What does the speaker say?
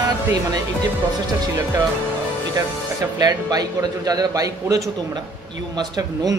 মানে এই যে প্রসেসটা ছিল একটা, এটা একটা ফ্ল্যাট বাই করার জন্য, যারা যারা বাই করেছো তোমরা, you must have known.